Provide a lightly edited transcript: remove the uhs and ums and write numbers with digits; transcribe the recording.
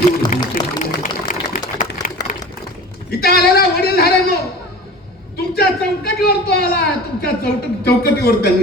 इथं आलेला वडीलधाऱ्यांनो, तुमच्या चौकटीवर तो आला, तुमच्या चौकटीवर त्यांनी.